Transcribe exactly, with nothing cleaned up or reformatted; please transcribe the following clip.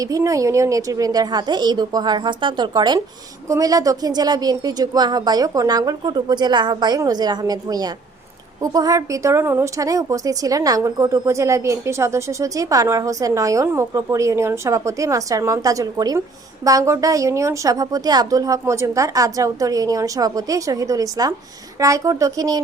বিভিন্ন ইউনিয়ন নেতৃবৃন্দের হাতে ঈদ উপহার হস্তান্তর করেন কুমিল্লা দক্ষিণ জেলা বিএনপি যুগ্ম আহ্বায়ক ও নাঙ্গলকোট উপজেলা আহ্বায়ক নজির আহমেদ ভূঁইয়া। উপহার বিতরণ অনুষ্ঠানে উপস্থিত ছিলেন নাঙ্গলকোট উপজেলা বিএনপি সদস্য সচিব আনোয়ার হোসেন নয়ন, মক্রবপুর ইউনিয়ন সভাপতি মাস্টার মমতাজুল করিম, বাঙ্গড্ডা ইউনিয়ন সভাপতি আব্দুল হক মজুমদার, আদ্রা উত্তর ইউনিয়ন সভাপতি শহীদুল ইসলাম, রায়কোট দক্ষিণ।